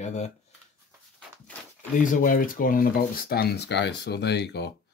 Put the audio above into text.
Together. These are where it's going on about the stands, guys. So there you go.